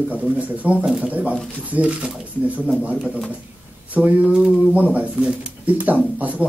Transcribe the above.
かと思いますけど、その他に例えば血液とかですね、そんなのもあるかと思います。そういうものがですね、一旦パソコン